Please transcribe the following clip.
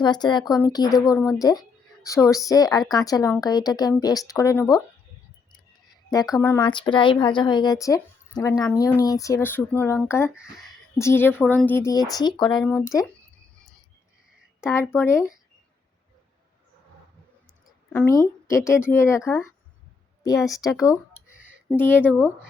ভাজতে দেখো আমি কী দেবো ওর মধ্যে, সর্ষে আর কাঁচা লঙ্কা, এটাকে আমি পেস্ট করে নেব। দেখো আমার মাছ প্রায় ভাজা হয়ে গেছে, এবার নামিয়েও নিয়েছি। এবার শুকনো লঙ্কা জিরে ফোড়ন দিয়ে দিয়েছি কড়াইয়ের মধ্যে। তারপরে আমি কেটে ধুয়ে রাখা পেঁয়াজটাকেও দিয়ে দেবো।